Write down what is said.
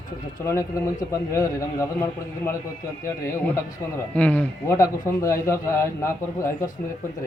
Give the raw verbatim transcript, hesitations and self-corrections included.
ಚುನಾವಣೆಕ್ಕಿಂತ ಮುಂಚೆ ಬಂದು ಹೇಳಿದ್ರಿ, ನಮ್ಗೆ ಅದನ್ನ ಮಾಡ್ಕೊಡ್ತೀವಿ, ಇದು ಮಾಡ್ಕೊಡ್ತೀವಿ ಅಂತ ಹೇಳ್ರಿ ಓಟ್ ಹಾಕಿಸ್ಕೊಂಡ್ರು. ಹ್ಞೂ ಹ್ಞೂ ಓಟ್ ಹಾಕಿಸ್ಕೊಂಡು ಐದು ವರ್ಷ, ನಾಲ್ಕು ವರ್ಷ, ಐದು ವರ್ಷ ಮುಗಿಯಕ್ಕೆ ಬಂತ್ರಿ.